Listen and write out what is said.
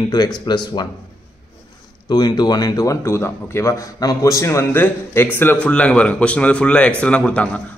Into x plus 1, 2 into 1 into 1 2 தான், ஓகேவா? நம்ம கொஸ்டின் வந்து எக்ஸில் ஃபுல்லாக இங்கே பாருங்க, கொஸ்டின் வந்து ஃபுல்லாக எக்ஸில் தான் கொடுத்தாங்க.